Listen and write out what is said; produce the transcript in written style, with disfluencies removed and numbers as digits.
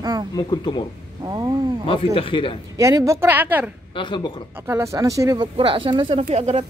ممكن tomorrow. ما في تأخير يعني. يعني بكره آخر. آخر بكره. خلاص أنا شيلي بكره عشان لسه أنا في اجرات.